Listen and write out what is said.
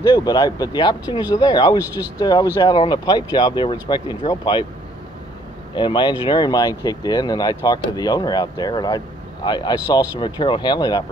Do, but the opportunities are there. I was out on a pipe job. They were inspecting drill pipe, and my engineering mind kicked in, and I talked to the owner out there, and I saw some material handling.